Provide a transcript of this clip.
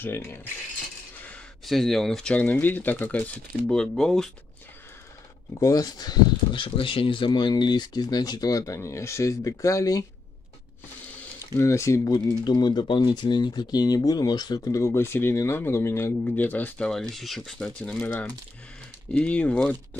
Все сделано в черном виде, так как это все-таки Black Ghost. Ghost, прошу прощения за мой английский, значит, вот они, 6 декалей. Наносить буду, думаю, дополнительные никакие не буду, может, только другой серийный номер, у меня где-то оставались еще, кстати, номера. И вот.